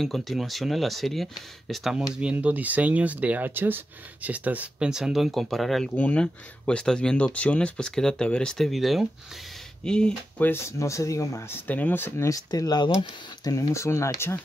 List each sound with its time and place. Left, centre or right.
0.0 s speech: centre
2.0 s speech: centre
5.9 s speech: centre
9.8 s speech: centre
10.4 s speech: left
10.8 s speech: left
11.5 s speech: left
12.2 s speech: left
12.4 s speech: left
13.4 s speech: left